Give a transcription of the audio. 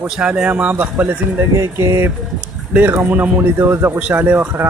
خوشحاله یم په خپله زندګۍ کې، ډېر غمونه مو لیدو، زه خوشحالۍ وخره.